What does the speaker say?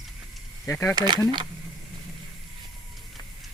একা একা এখানে?